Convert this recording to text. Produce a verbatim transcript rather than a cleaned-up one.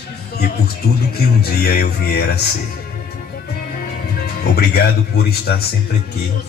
e por tudo que um dia eu vier a ser. Obrigado por estar sempre aqui.